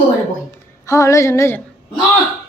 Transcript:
করে বই। হ, লয়ে যান, লয়ে যান। না।